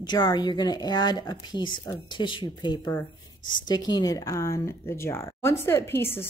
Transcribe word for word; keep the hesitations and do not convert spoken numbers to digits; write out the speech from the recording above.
jar, you're gonna add a piece of tissue paper, sticking it on the jar. Once that piece is